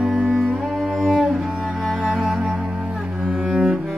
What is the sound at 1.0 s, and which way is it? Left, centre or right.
Cello, centre.